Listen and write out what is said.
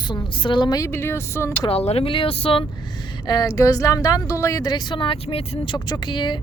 Sıralamayı biliyorsun, kuralları biliyorsun. Gözlemden dolayı direksiyon hakimiyetin çok çok iyi.